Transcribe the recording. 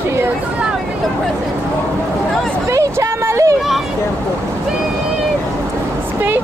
She is. Speech, Emily! Speech.